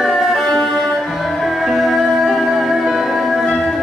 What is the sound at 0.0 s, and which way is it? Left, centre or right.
Music, centre.